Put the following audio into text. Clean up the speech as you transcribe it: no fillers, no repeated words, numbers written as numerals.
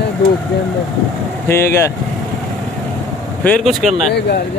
धूप के अंदर। ठीक है, फिर कुछ करना है।